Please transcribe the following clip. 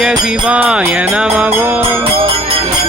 சிவாய நம ஓம்.